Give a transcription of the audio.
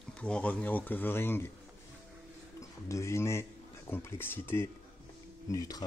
Pour en revenir au covering, vous devinez la complexité du travail.